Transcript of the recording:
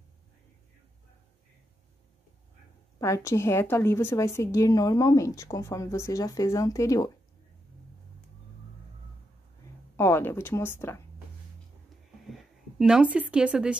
Parte reta ali, você vai seguir normalmente, conforme você já fez a anterior. Olha, vou te mostrar. Não se esqueça desse